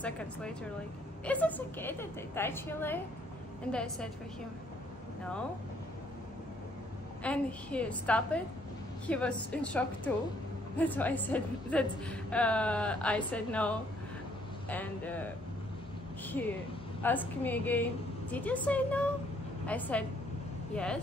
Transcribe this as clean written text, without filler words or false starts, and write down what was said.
Seconds later, like, is it okay that I touch your leg? And I said for him, no. And he stopped it. He was in shock too. That's why I said that I said no. And he asked me again, did you say no? I said yes.